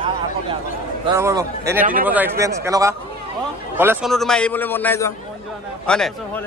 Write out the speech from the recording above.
ৰ'ব, ৰ'ব। এনে 3 বছৰ এক্সপিৰিয়েঞ্চ কেনেকুৱা? কলেজখনো তোমাৰ এৰিবলৈ মন নাই যোৱা, হয়নে?